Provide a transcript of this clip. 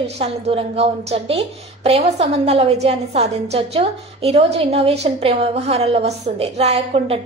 విషయాలను దూరంగా ఉంచండి. ప్రేమ సంబంధాల విజయాన్ని సాధించవచ్చు. ఈ రోజు ఇన్నోవేషన్ ప్రేమ వ్యవహారాల్లో వస్తుంది. రాయకుండా.